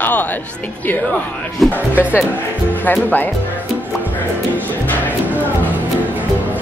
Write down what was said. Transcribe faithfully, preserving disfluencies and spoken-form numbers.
Gosh, thank you. Gosh. Tristan, can I have a bite?